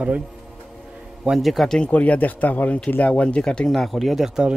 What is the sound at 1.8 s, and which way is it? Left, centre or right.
Speech, left.